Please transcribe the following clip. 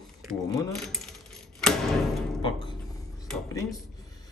Cu o mână. Pac, s-a prins.